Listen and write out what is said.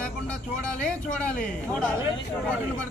లేకుండా చూడాలి, చూడాలి. రోడ్డున.